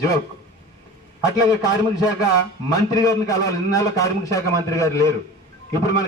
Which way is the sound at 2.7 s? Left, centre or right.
Centre.